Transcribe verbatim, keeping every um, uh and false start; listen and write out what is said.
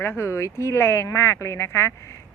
ระเหยที่แรงมากเลยนะคะ